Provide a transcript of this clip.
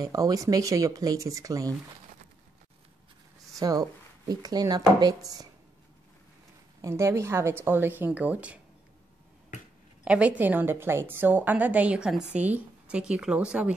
Always make sure your plate is clean. So we clean up a bit, and there we have it, all looking good. Everything on the plate. So under there you can see, take you closer, we